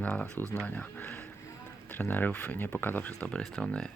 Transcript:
Znalazł uznania trenerów, nie pokazał się z dobrej strony.